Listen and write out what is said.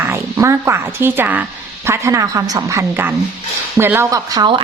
มากกว่าที่จะพัฒนาความสัมพันธ์กัน เหมือนเรากับเขา